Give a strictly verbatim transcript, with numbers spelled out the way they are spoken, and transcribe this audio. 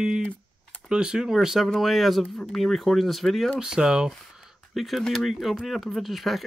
really soon. We're seven away as of me recording this video, so we could be re- opening up a vintage pack.